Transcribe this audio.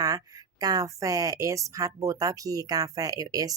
กาแฟเอสพัทโบตาพีกาแฟเอลเอส